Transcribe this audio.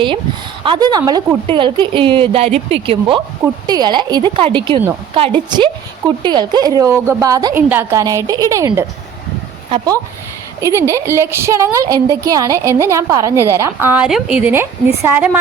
അത് നമ്മൾ കുട്ടികൾക്ക് ധരിപ്പിക്കുമ്പോൾ കുട്ടികളെ ഇത് കടിക്കുന്നു. കടിച്ച് കുട്ടികൾക്ക് രോഗബാധ ഉണ്ടാക്കാനായിട്ട് ഇടയുണ്ട്. അപ്പോൾ ഇതിൻ്റെ ലക്ഷണങ്ങൾ എന്തൊക്കെയാണ് എന്ന് ഞാൻ പറഞ്ഞു തരാം. ആരും ഇതിനെ നിസ്സാരമായി